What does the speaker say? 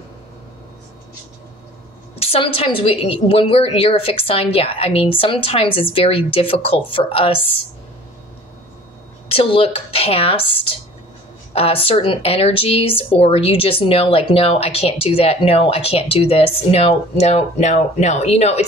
Sometimes you're a fixed sign, yeah, I mean, sometimes it's very difficult for us to look past certain energies, or you just know, like, no, I can't do that. No, I can't do this. No, no, no, no. You know,